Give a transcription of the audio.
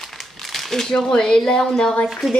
Et genre, et là, on aura que des